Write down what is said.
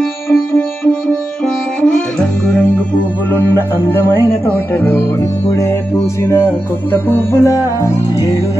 రంగు రంగు పువ్వులున్న అందమైన తోటలో ఇప్పుడే పూసిన కొత్త పువ్వులా ఏడు.